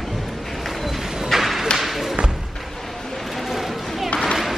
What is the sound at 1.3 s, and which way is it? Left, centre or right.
Whip, centre.